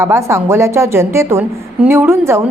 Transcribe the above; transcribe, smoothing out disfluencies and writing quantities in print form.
बाबा सांगोल्याच्या जनतेतून निवडून जाऊन.